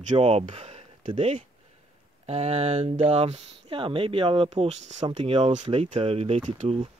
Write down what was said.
Job today. And yeah, maybe I'll post something else later related to